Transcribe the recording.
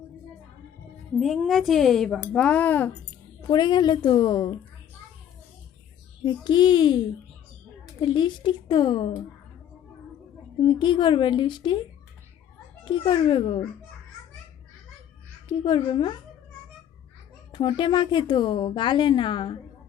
ভেঙ্গাছে বাবা, পড়ে গেল তো। কি লিপস্টিক তো? তুমি কি করবে লিপস্টিক? কি করবে গো? কি করবে মা? ঠোঁটে মাখে তো, গালে না।